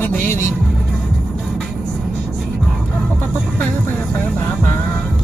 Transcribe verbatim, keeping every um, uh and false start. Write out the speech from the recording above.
Baby.